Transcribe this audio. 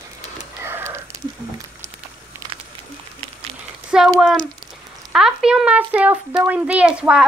So, I feel myself doing this while